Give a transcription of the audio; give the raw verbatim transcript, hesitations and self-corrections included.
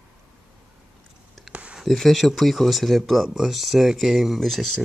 The official prequel to the blockbuster game Resistance.